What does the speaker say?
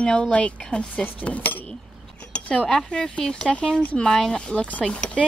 Snow-like consistency. So after a few seconds, mine looks like this.